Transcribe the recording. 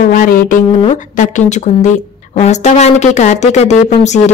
రేటింగ్ను దక్కించుకుంది. వాస్తవానికి కార్తీక దీపం సీరియల్.